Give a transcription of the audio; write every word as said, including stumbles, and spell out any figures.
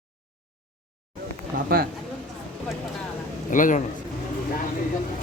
పాప ఎలా చూడండి.